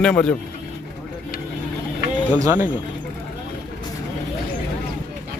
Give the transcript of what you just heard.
Number చెప్పు, తెలుసా నీకు?